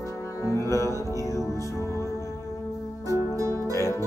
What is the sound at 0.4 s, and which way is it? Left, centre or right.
Music, left.